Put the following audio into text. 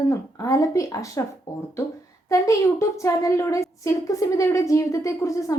ആലപ്പി അഷ്റഫ് ഓർത്തു. തന്റെ യൂട്യൂബ് ചാനലിലൂടെ സിൽക്ക് സ്മിതയുടെ ജീവിതത്തെക്കുറിച്ച്.